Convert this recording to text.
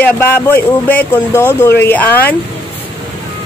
Baboy, ube, kondol, durian.